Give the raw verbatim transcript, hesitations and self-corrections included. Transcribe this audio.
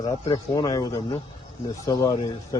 રાત્રે ફોન આવ્યો હતો એમનો ને સવારે.